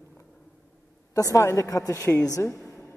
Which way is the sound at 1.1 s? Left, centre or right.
Left.